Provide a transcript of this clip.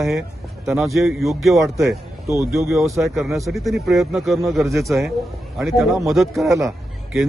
आहे, त्यांना जे योग्य वाटतंय तो उद्योग व्यवसाय करण्यासाठी त्यांनी प्रयत्न करणं गरजेचं आहे आणि त्यांना मदत करायला केंद्र.